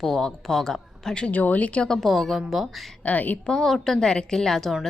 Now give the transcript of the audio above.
പോകാം. പക്ഷെ ജോലിക്കൊക്കെ പോകുമ്പോൾ ഇപ്പോൾ ഒട്ടും തിരക്കില്ലാത്തതുകൊണ്ട്.